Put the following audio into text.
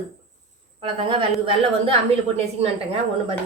அவ்வளோதாங்க. வெள்ளை வந்து அம்மியில் போட்டு நெசிக்கணுன்ட்டேங்க. ஒன்று பாதி.